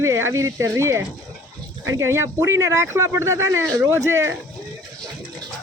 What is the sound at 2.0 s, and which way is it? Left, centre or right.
Speech, right.